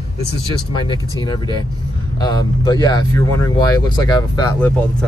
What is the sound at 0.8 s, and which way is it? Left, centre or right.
Speech, centre.